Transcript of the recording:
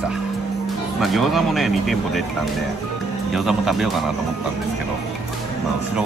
まあ餃子もね、2店舗出てたんで、餃子も食べようかなと思ったんですけど、まあ後ろ。